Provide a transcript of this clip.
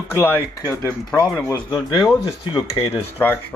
Look like the problem was there was still okay, the structure.